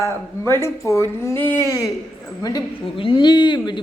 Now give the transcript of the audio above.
അമ്മടി പൊന്നി, അമ്മടി പൊന്നി, അമ്മടി.